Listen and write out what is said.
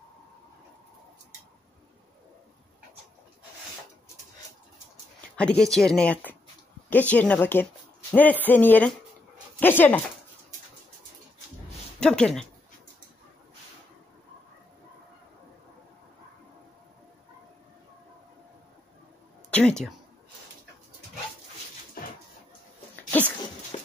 Hadi geç yerine yat. Geç yerine bakayım. Neresi senin yerin? Geç yerine. Çabuk yerine. Kime diyorum? Geç.